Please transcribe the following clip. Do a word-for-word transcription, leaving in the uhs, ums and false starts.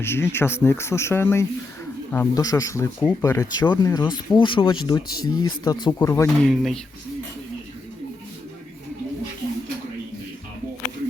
Часник сушений, до шашлику, перець чорний, розпушувач до тіста, цукор ванільний.